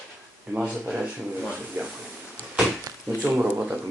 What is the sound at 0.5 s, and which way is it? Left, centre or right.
Speech, centre.